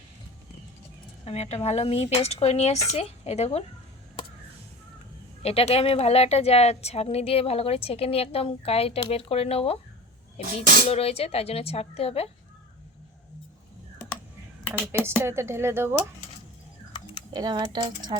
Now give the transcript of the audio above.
আমি একটা ভালো মিহি পেস্ট করে নিয়ে এসেছি, এই দেখুন। এটাকে আমি ভালো একটা ছাঁকনি দিয়ে ভালো করে ছেঁকে নিয়ে একদম কাইটা বের করে নেবো। এই বীজগুলো রয়েছে তাই জন্য ছাঁকতে হবে। আমি পেস্টটা এতে ঢেলে দেবো। এরকম একটা।